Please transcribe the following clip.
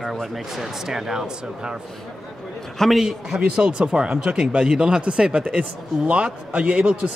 Are what makes it stand out so powerfully. How many have you sold so far? I'm joking, but you don't have to say, but it's a lot. Are you able to